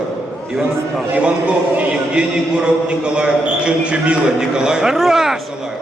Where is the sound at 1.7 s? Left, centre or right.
Centre.